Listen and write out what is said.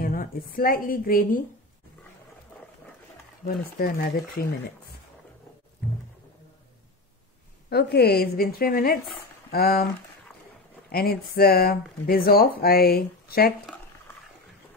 Or not, it's slightly grainy. I'm going to stir another 3 minutes. Okay, it's been 3 minutes, and it's dissolved. I checked.